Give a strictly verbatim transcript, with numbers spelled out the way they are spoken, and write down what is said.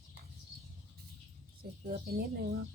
ใส่เกลือไปนิดนึง